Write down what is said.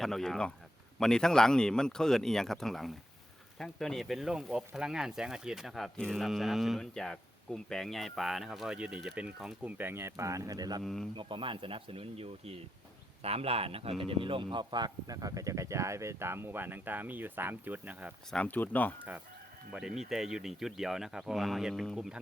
พันธุ์เอาเองเนาะ ครับ มันนี่ทั้งหลังนี่มันเขาเอิ้นอีหยังครับทั้งหลังนี่ ทั้งตัวนี้เป็นโรงอบพลังงานแสงอาทิตย์นะครับ ที่ได้รับสนับสนุนจากกลุ่มแปลงใหญ่ป่านะครับเพราะอยู่นี่จะเป็นของกลุ่มแปลงใหญ่ป่านะครับได้รับงบประมาณสนับสนุนอยู่ที่3 ล้านนะครับก็จะมีโรงเพาะฟักนะครับก็จะกระจายไปตามหมู่บ้านต่างๆ มีอยู่ 3 จุดนะครับ สามจุดเนาะ ครับบ่ได้มีแต่อยู่นี่จุดเดียวนะครับ เพราะว่าเราเฮ็ดเป็นกลุ่มทั้ง